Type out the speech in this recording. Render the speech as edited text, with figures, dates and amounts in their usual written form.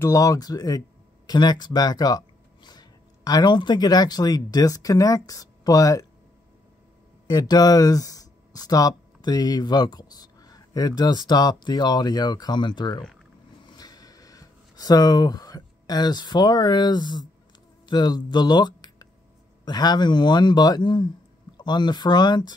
It connects back up. I don't think it actually disconnects, but it does stop the vocals. It does stop the audio coming through. So as far as the look, having one button on the front.